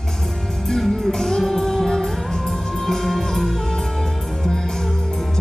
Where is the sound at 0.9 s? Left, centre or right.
Centre.